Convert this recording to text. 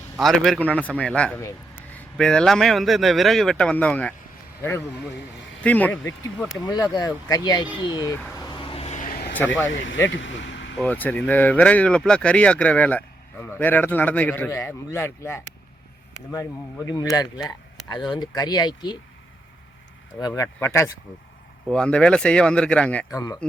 6 பேருக்கு உண்டான சமையலா? சமையல். இப்போ இதெல்லாமே வந்து இந்த விறகு வெட்ட வந்தவங்க. விறகு தீ வெட்டி போட்ட முள்ள கறியாக்கி. சரி. லேட்டுக்கு போகுது. ஓ சரி, இந்த விறகுகளை ஃபுல்லாக கறியாக்குற வேலை ஆமாம். வேறு இடத்துல நடந்துக்கிட்டு இருக்கு. முள்ளா இருக்குல்ல, இந்த மாதிரி முடி முள்ளா இருக்குல்ல, அதை வந்து கறியாக்கி பட்டாசுக்கு போகுது. ஓ, அந்த வேலை செய்ய வந்திருக்கிறாங்க. ஆமாம்.